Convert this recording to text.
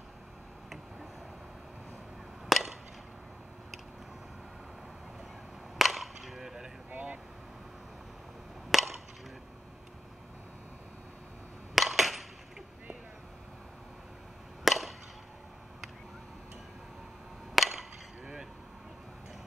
Good. I hit a ball. Good. Good.